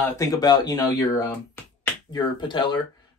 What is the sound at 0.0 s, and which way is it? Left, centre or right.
Speech, centre.